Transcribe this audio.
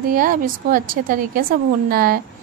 दिया है। अब इसको अच्छे तरीके से भूनना है।